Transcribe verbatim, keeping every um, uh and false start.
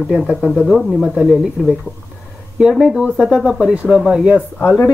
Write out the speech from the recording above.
ಅಂತಕ್ಕಂಥದ್ದು ನಿಮ್ಮ ತಲೆಯಲ್ಲಿ ಇರಬೇಕು. ಎರಡನೇದು ಸತತ ಪರಿಶ್ರಮ. S, already.